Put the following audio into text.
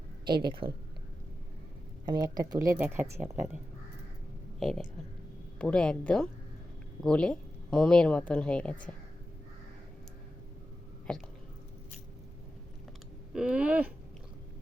এই দেখুন, আমি একটা তুলে দেখাচ্ছি আপনাদের। এই দেখুন, পুরো একদম গলে মোমের মতন হয়ে গেছে। আর।